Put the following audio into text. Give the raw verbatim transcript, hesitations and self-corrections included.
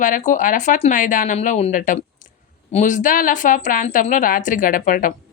వరకు అరఫాత్ మైదానంలో ఉండటం. ముజ్దలఫా ప్రాంతంలో రాత్రి గడపటం.